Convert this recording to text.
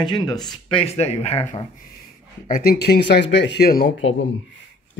Imagine the space that you have. I think king size bed here, no problem.